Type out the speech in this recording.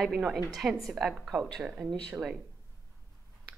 Maybe not intensive agriculture initially.